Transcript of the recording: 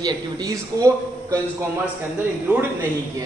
Activities को commerce के अंदर इंक्लूड नहीं किया।